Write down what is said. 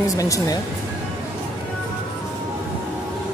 Is mentioned there.